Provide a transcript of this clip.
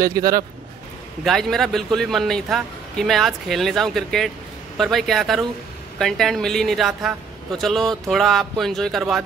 की तरफ। गाइज मेरा बिल्कुल भी मन नहीं था कि मैं आज खेलने जाऊं क्रिकेट, पर भाई क्या करूं, कंटेंट मिल ही नहीं रहा था, तो चलो थोड़ा आपको एंजॉय करवा।